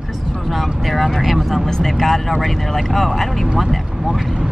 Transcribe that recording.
Christmas was they're on their Amazon list. They've got it already, and they're like, oh, I don't even want that from Walmart.